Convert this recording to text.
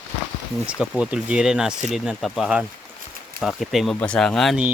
Yung si Kaputol Jerry nasa silid ng tapahan. Bakit tayo mabasa nga ni.